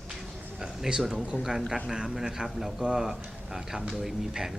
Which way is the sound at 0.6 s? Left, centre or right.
Centre.